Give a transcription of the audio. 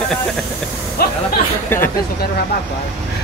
Ela pensou que era o Jabaquara.